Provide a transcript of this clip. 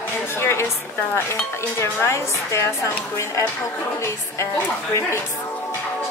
And here is the Indian rice. There are some green apple coulis and green beans.